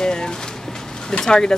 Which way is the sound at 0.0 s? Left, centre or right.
Centre.